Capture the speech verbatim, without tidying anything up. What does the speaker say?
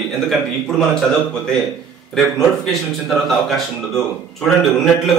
ఎందుకంటే ఇప్పుడు మనం చదవకపోతే రేపు నోటిఫికేషన్ వచ్చిన తర్వాత అవకాశం ఉండదు. చూడండి, ఉన్నట్లు.